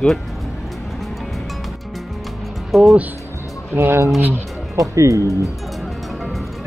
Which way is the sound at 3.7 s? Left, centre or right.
Right.